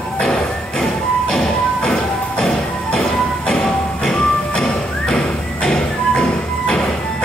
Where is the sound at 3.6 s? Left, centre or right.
Centre.